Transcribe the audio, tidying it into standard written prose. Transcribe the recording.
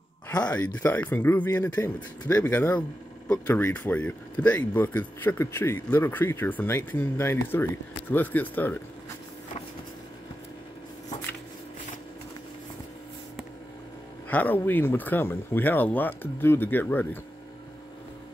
Hi, this is Ike from Groovy Entertainment. Today we got another book to read for you. Today's book is Trick or Treat, Little Creature from 1993. So let's get started. Halloween was coming. We had a lot to do to get ready.